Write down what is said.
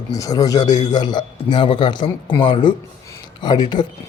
సరోజాదేవి గార్ల జ్ఞాపకార్థం కుమారుడు ఆడిటర్.